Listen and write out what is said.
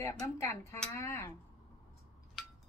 ซ่บนำกันค่ะ